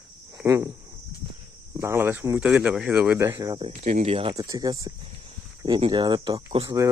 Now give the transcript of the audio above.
বাংলাদেশ মুইতা দিলে বেশি যাবো দেশের হাতে, ইন্ডিয়ার হাতে, ঠিক আছে? ইন্ডিয়ার হাতে টক্কর।